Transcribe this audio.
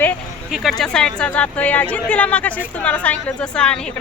इकडच्या साईडचा जातोय. जिंतीला मगाशीच तुम्हाला सांगितलं जसं आणि इकडं.